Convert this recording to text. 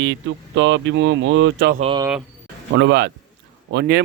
তুক্ত বিমুমোচহ। অনুবাদ: অন্যের।